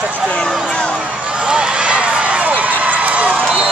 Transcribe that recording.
Touchdown.